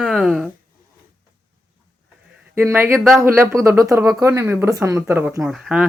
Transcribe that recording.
ಇನ್ ಮ್ಯಾಗಿದ್ದ ಹುಲ್ಯಪ್ಪಗೆ ದೊಡ್ಡ ತರ್ಬೇಕು, ನಿಮ್ಮಿಬ್ರು ಸಣ್ಣ ತರ್ಬೇಕು ನೋಡಿ. ಹಾಂ.